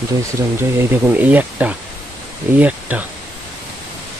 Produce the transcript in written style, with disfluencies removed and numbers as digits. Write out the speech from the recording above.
জয় শ্রীরাম জয়। এই দেখুন, এই একটা, এই একটা।